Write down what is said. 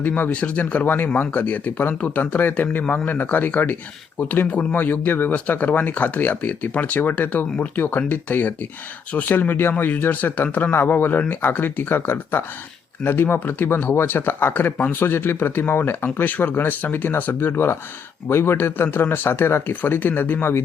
નદીમાં વિસર્જન કરવાની માંગ કરી હતી, પરંતુ તંત્રએ તેમની માંગને નકારી કાઢી કૃત્રિમ કુંડમાં યોગ્ય વ્યવસ્થા કરવાની ખાતરી આપી હતી. પણ છેવટે તો મૂર્તિઓ ખંડિત થઈ હતી. સોશિયલ મીડિયામાં યુઝર્સે તંત્રના આવા વલણની આકરી ટીકા કરતા નદીમાં પ્રતિબંધ હોવા છતાં આખરે 500 જેટલી પ્રતિમાઓને અંકલેશ્વર ગણેશ સમિતિના સભ્યો દ્વારા વહીવટીતંત્રને સાથે રાખી ફરીથી નદીમાં.